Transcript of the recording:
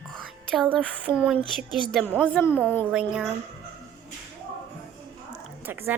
Телефончик і ждемо замовлення. Так, зараз.